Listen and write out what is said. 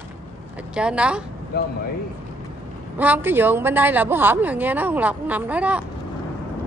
Ở trên đó. Đó Mỹ. Không, cái giường bên đây là bữa hổm là nghe nó ông Lộc nằm đó đó.